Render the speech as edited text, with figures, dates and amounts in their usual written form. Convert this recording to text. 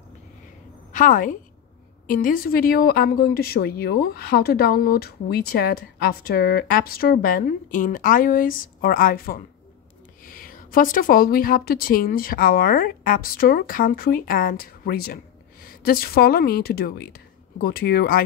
Hi, in this video I'm going to show you how to download WeChat after App Store ban in iOS or iPhone. First of all, we have to change our App Store country and region. Just follow me to do it. Go to your